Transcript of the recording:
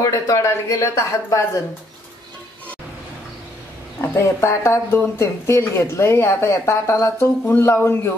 वडे तोडायला गेलं तर हात बाजन. आता या ताटात 2 थेंब तेल घेतलंय. आता या ताटाला चौकून लावून घेऊ.